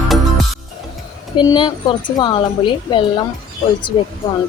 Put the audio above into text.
പിന്നെ കുറച്ച് വാളംപുളി വെള്ളം ഒഴിച്ച് വെക്കുകയാണ്.